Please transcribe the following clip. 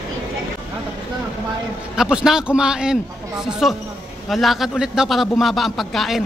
Tapos na, kumain. Tapos na kumain. So, lakad ulit daw para bumaba ang pagkain.